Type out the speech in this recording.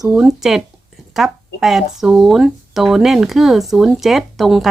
07 กับ 80 โตเน้นคือ 07 ตรงกัน